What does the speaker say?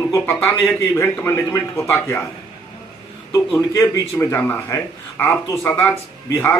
उनको पता नहीं है कि इवेंट मैनेजमेंट होता क्या है, तो उनके बीच में जाना है। आप तो सदा बिहार।